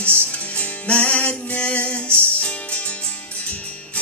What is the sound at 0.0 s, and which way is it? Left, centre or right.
Music, left.